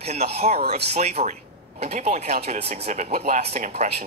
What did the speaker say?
Pin the horror of slavery. When people encounter this exhibit, what lasting impression